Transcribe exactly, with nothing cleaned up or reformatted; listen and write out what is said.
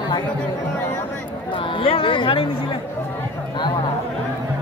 ঝাড়ি নিছিলে।